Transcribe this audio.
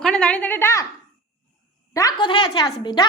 ওখানে দাঁড়িয়ে দাঁড়িয়ে ডাক, ডাক, কোথায় আছে আসবে, ডাক।